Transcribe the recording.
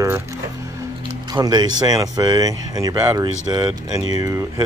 Hyundai Santa Fe and your battery's dead and you hit